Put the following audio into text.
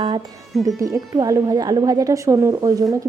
ভাত, দুটি একটু আলু ভাজা, আলু ভাজাটা সোনুর, ওই জন্য কি।